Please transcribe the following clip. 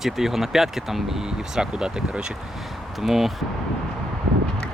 Його на п'ятки там і в сраку дати, коротше. Тому.